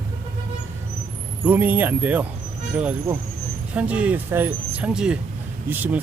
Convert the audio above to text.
로밍이 안 돼요. 그래가지고 현지 유심을.